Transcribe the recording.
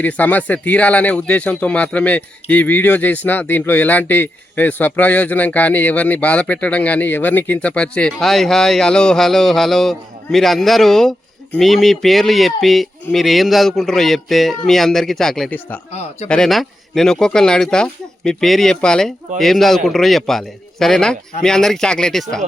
ఈ సమస్య తీరాలనే ఉద్దేశంతో మాత్రమే ఈ వీడియో చేసిన. దీంట్లో ఎలాంటి స్వప్రయోజనం కానీ, ఎవరిని బాధ పెట్టడం కానీ, ఎవరిని కించపరిచే. Hi hi, hello hello hello. మీరు అందరూ మీ మీ పేర్లు చెప్పి మీరు ఏం చదువుకుంటారో చెప్తే మీ అందరికీ చాక్లెట్ ఇస్తా, సరేనా? నేను ఒక్కొక్కరిని అడుగుతా, మీ పేరు చెప్పాలి, ఏం చదువుకుంటారో చెప్పాలి, సరేనా? మీ అందరికి చాక్లెట్ ఇస్తా.